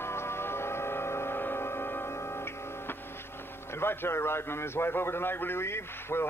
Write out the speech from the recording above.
Invite Jerry Ryden and his wife over tonight, will you, Eve? We'll